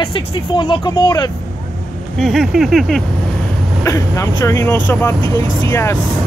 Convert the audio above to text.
64 locomotive. I'm sure he knows about the ACS.